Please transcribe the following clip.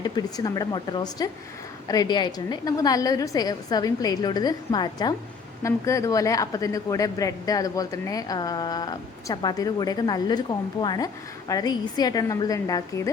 പിടിച്ച് നമ്മുടെ മുട്ട റോസ്റ്റ് റെഡി ആയിട്ടുണ്ട്. നമുക്ക് നല്ലൊരു സെർവിങ് പ്ലേറ്റിലോട്ട് ഇത് മാറ്റാം. നമുക്ക് ഇതുപോലെ അപ്പത്തിന്റെ കൂടെ ബ്രെഡ്, അതുപോലെ തന്നെ ചപ്പാത്തിയുടെ കൂടെയൊക്കെ നല്ലൊരു കോംബോ ആണ്. വളരെ ഈസി ആയിട്ടാണ് നമ്മളിത് ഉണ്ടാക്കിയത്.